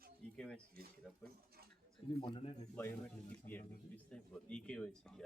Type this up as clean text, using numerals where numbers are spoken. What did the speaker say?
EKYC చేసిరా పోయి? ఇది మొన్ననే. బయోమెట్రిక్ ఇప్పియండి, ఇప్పిస్తే అయిపోద్ది. ఈకేవైసీ.